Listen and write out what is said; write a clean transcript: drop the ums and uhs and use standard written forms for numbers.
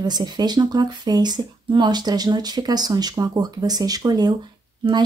Você fez no Clockface, mostra as notificações com a cor que você escolheu, mas